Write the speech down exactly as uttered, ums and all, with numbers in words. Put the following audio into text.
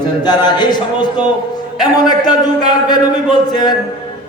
যারা এই সমস্ত, এমন একটা যুগ আসবে, নবী বলছেন।